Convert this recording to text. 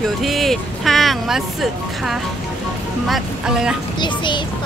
อยู่ที่ห้างมัตสึค่ะ มัตอะไรนะ ลิซี